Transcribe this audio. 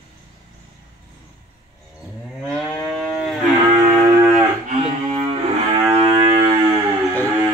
Lưng.